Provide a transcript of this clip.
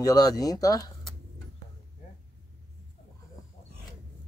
De ladinho, tá?